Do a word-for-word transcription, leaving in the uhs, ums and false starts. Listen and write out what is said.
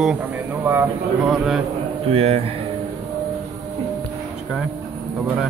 Tam je nula. Hore, tu je... Počkaj, dobre.